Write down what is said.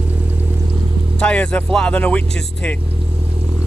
Tyres are flatter than a witch's tit.